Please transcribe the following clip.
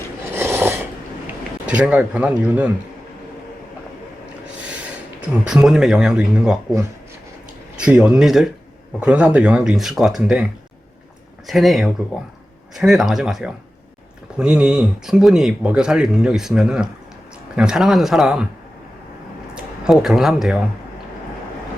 제 생각에 변한 이유는 좀 부모님의 영향도 있는 것 같고 주위 언니들 뭐 그런 사람들 영향도 있을 것 같은데 세뇌예요 그거. 세뇌 당하지 마세요. 본인이 충분히 먹여 살릴 능력 있으면은 그냥 사랑하는 사람 하고 결혼하면 돼요.